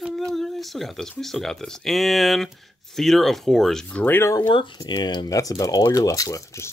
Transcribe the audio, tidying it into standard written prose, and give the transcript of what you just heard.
We still got this. We still got this. And Theater of Horrors. Great artwork, and that's about all you're left with. Just